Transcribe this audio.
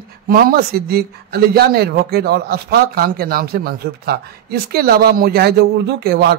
Mohammad Siddique, Alijan advocate और अशफाक खान के नाम से मंसूब था। इसके अलावा मुजाहिद उर्दू के अवार्ड।